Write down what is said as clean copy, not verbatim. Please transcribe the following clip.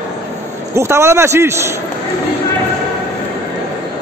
Kuxta wala macic.